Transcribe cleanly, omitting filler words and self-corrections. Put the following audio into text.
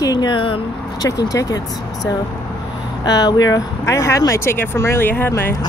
Checking tickets. So I had my ticket from earlier. I had my.